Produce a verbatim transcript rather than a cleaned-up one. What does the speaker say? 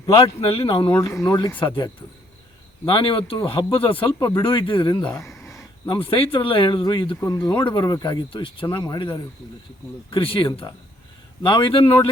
ಪ್ಲಾಟ್ನಲ್ಲಿ ನಾವು ನೋಡ್ ನೋಡ್ಲಿಕ್ಕೆ ಸಾಧ್ಯ ಆಗ್ತದೆ. ನಾನಿವತ್ತು ಹಬ್ಬದ ಸ್ವಲ್ಪ ಬಿಡುವು ಇದ್ದಿದ್ದರಿಂದ ನಮ್ಮ ಸ್ನೇಹಿತರೆಲ್ಲ ಹೇಳಿದ್ರು, ಇದಕ್ಕೊಂದು ನೋಡಿ ಬರಬೇಕಾಗಿತ್ತು, ಇಷ್ಟು ಚೆನ್ನಾಗಿ ಮಾಡಿದ್ದಾರೆ ಕೃಷಿ ಅಂತ. ನಾವು ಇದನ್ನು ನೋಡ್ಲಿಕ್ಕೆ.